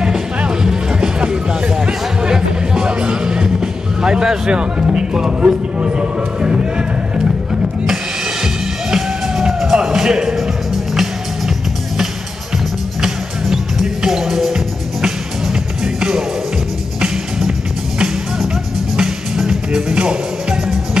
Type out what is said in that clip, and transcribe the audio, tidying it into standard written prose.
Aj beži on. Nikola, pusti muziku. Ah, yeah. Big boy, big girl. Here we go.